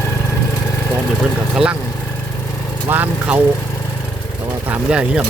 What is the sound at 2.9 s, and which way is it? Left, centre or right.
Speech, right.